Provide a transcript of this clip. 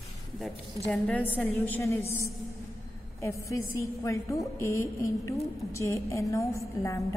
That general solution is F is equal to A into Jn of lambda.